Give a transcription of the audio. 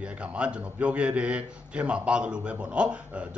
တဲ့အခါမှာကျွန်တော်ပြောခဲ့တဲ့ထဲမှာပါသလိုပဲပေါ့နော်အဲ။